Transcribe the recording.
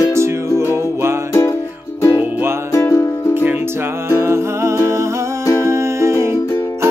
Too. Oh why can't I?